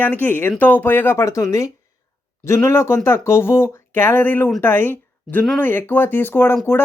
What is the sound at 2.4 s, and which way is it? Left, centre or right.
Speech, left.